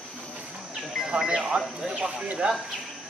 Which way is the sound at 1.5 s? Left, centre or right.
Right.